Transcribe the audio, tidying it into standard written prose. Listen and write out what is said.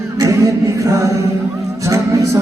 ไม่เห็นมีใคร จะไม่ส